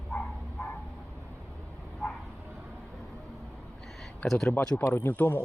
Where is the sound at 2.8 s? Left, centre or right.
Centre.